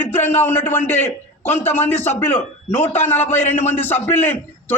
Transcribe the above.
దరిద్రంగా ఉన్నటువంటి కొంతమంది సభ్యులు 142 మంది సభ్యుల్ని.